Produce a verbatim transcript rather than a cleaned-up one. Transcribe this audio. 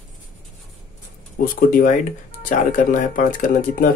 उसको डिवाइड चार करना है, पाँच करना, जितना।